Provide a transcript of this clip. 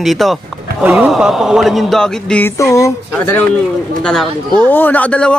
Dito. Ayun, papakawalan yung dagit dito. Nakadalawang punta na ako dito. Oo, nakadalawa.